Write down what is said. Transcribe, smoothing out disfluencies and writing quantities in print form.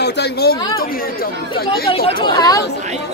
制，我唔中意就唔制，幾獨裁。